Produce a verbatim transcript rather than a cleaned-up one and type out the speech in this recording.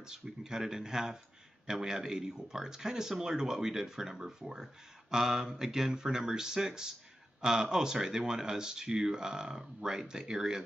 We can cut it in half, and we have eight equal parts. Kind of similar to what we did for number four. Um, again, for number six, uh, oh, sorry, they want us to uh, write the area of